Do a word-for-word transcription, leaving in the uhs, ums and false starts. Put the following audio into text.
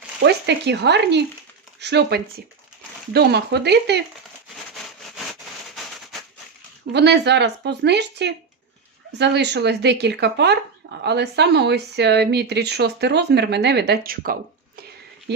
Ось такі гарні шльопанці. Дома ходити. Вони зараз по знижці. Залишилось декілька пар, але саме ось мій тридцять шостий розмір мене, видать, чекав.